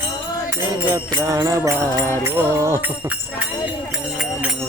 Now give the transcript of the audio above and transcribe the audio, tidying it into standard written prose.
ಜಗತ್ರಾಣ ಬಾರೋ.